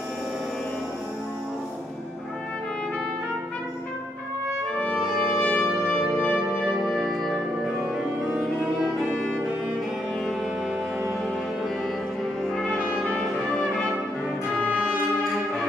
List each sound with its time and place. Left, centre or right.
4.9 s brass instrument: centre
5.4 s brass instrument: centre
6.1 s music: left
6.6 s music: centre
12.4 s brass instrument: centre
12.7 s brass instrument: centre